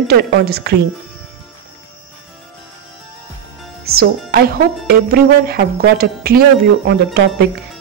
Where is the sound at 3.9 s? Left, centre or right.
Right.